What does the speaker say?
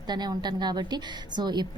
ఉంటాను కాబట్టి సో.